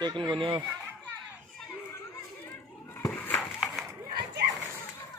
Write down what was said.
लेकिन कोन्या।